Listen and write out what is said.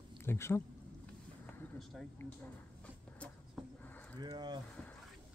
Denk schon. Gut, dann steige ich jetzt auf. Ja.